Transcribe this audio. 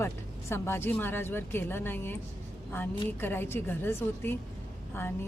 संभाजी महाराजवर केलं नाही आहे आणि करायची गरज होती आणि.